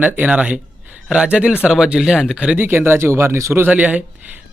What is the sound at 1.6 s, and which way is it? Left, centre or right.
Speech, centre.